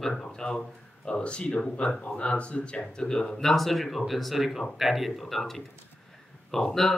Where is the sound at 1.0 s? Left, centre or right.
Left.